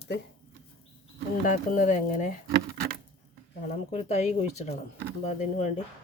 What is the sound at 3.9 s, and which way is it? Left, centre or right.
Speech, left.